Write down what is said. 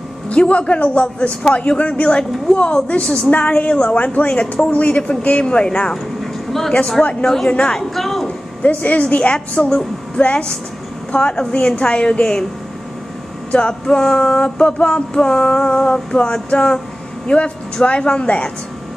You are going to love this part. You're going to be like, whoa, this is not Halo. I'm playing a totally different game right now. Come on, Spartan. Guess what? No, you're not. Go, go. This is the absolute best part of the entire game. Da, ba, ba, ba, ba, ba, da. You have to drive on that.